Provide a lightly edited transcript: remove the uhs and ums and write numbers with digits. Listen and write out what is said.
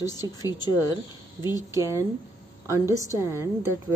Characteristic feature, we can understand that.